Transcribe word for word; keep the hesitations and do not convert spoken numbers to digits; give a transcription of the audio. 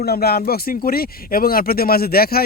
আমরা আনবক্সিং করি এবং আপনাদের মাঝে দেখাই।